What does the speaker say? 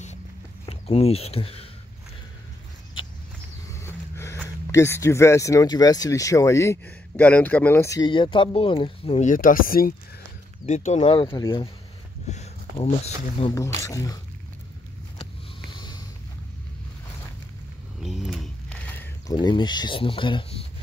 Com isso, né? Porque se não tivesse lixão aí, garanto que a melancia ia tá boa, né? Não ia tá assim, detonada, tá ligado? Olha uma bolsa aqui, ó. Vou nem mexer, senão o cara.